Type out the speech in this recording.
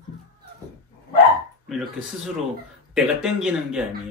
이렇게 스스로 내가 땡기는 게 아니에요.